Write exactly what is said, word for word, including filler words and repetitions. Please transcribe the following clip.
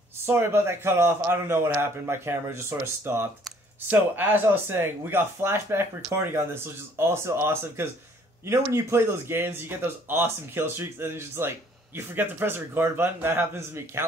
Sorry about that cutoff. I don't know what happened. My camera just sort of stopped. So, as I was saying, we got flashback recording on this, which is also awesome, because you know when you play those games, you get those awesome kill streaks, and it's just like, you forget to press the record button? That happens to me countless.